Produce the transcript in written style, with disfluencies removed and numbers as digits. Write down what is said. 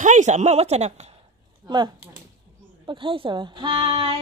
Hi sa ma, what's anak? Ma. Pag hi sa ma. Hi.